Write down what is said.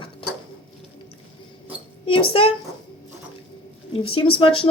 І все. І всім смачно.